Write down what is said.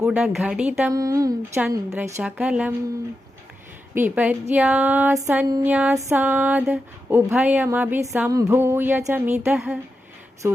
പുടഘടിതം ചന്ദ്രശകലം. വിപര്യാസന്യാസാദ് ഉഭയമഭി സംഭൂയ ച മിതഃ.